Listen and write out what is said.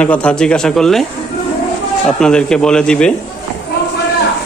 কথা জিজ্ঞাসা করলে আপনাদেরকে বলে দিবে।